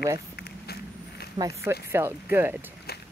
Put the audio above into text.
With my foot felt good.